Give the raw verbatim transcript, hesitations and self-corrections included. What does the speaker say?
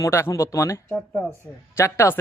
মোটা এখন বর্তমানে? চারটা আছে। চারটা আছে।